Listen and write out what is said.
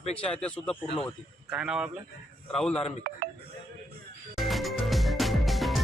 अपेक्षा आहे त्या सुद्धा पूर्ण होतील. काय नाव आहे आपलं? राहुल धार्मिक.